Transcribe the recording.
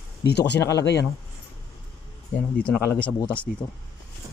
Dito kasi nakalagay ano. Yan, dito nakalagay sa butas dito.